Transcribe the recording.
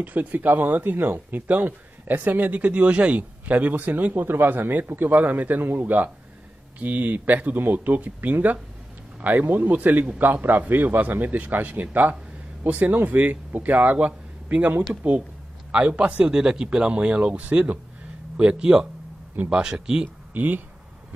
Feito ficava antes, não. Então, essa é a minha dica de hoje aí. Quer ver, você não encontra o vazamento, porque o vazamento é num lugar que perto do motor que pinga. Aí quando você liga o carro para ver o vazamento, deixa o carro esquentar, você não vê, porque a água pinga muito pouco. Aí eu passei o dedo aqui pela manhã logo cedo, foi aqui, ó, embaixo aqui, e